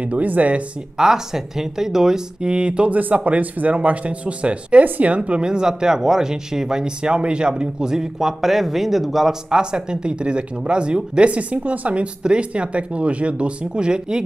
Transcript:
A72S, A72 e todos esses aparelhos fizeram bastante sucesso. Esse ano, pelo menos até agora, a gente vai iniciar o mês de abril, inclusive, com a pré-venda do Galaxy A73 aqui no Brasil. Desses cinco lançamentos, três têm a tecnologia do 5G e